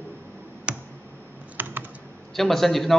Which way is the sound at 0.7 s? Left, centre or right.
Centre.